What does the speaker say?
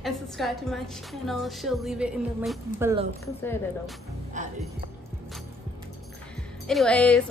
And subscribe to my channel. She'll leave it in the link below. Who said that though? I did. Anyways,